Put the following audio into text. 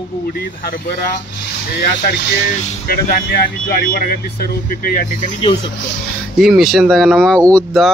उडीद, हरभरा यासारखे कडधान्य आणि ज्वारी वर्गातली सर्व पिके या ठिकाणी घेऊ शकतो. ಈ ಮಿಷನ್ದಾಗ ನಮ್ಮ ಉದ್ದ.